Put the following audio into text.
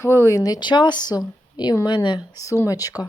Хвилини часу, і в мене сумочка.